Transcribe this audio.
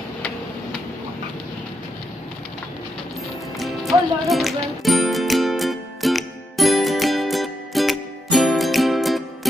Oh Lord.